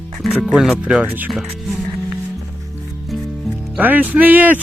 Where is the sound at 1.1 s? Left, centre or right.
Right.